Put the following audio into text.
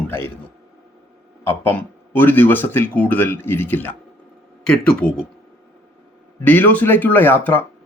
ഉണ്ടായിരുന്നു. അപ്പം ഒരു ദിവസത്തിൽ കൂടുതൽ ഇരിക്കില്ല, കെട്ടുപോകും. ഡീലോസിലേക്കുള്ള യാത്ര.